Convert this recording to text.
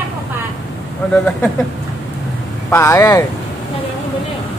Pak. Pak ya.